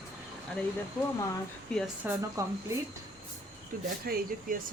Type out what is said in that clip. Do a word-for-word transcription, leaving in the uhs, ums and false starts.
আর এই দেখো আমার পেঁয়াজ ছাড়ানো কমপ্লিট, একটু দেখাই, এই যে পেঁয়াজ।